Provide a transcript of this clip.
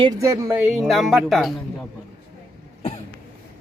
এর যে এই নাম্বারটা।